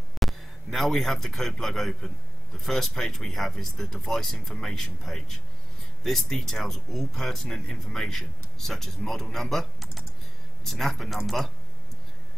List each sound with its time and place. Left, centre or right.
0.2 s a man's voice: centre